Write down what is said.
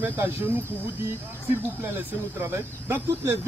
Mettre à genoux pour vous dire, s'il vous plaît, laissez-nous travailler. Dans toutes les